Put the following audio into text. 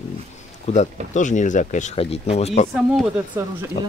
Куда-то тоже нельзя, конечно, ходить. Но и само вот это сооружение.